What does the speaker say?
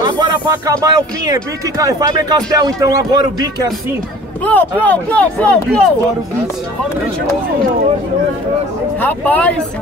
Agora pra acabar é o fim, é Bic, é Faber Castell, então agora o Bic é assim. Blow, blow, blow, blow, blow. Rapaz.